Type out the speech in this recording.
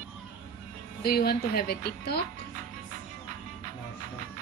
Do you want to have a TikTok? No, it's not.